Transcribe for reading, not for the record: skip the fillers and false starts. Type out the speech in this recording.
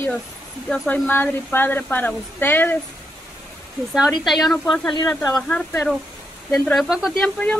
Yo soy madre y padre para ustedes. Quizá ahorita yo no puedo salir a trabajar, pero dentro de poco tiempo yo